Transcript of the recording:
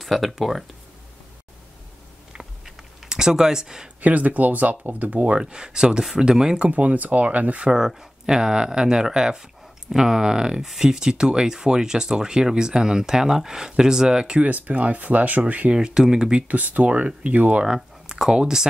Featherboard. So guys, here is the close-up of the board. So the main components are NRF 52840 just over here with an antenna. There is a QSPI flash over here, 2 megabit to store your code.